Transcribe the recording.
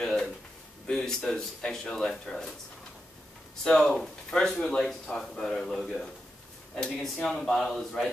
Boost those extra electrolytes. So first we would like to talk about our logo. As you can see on the bottle is right.